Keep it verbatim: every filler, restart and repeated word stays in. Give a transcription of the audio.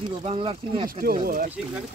বাংলার সিং।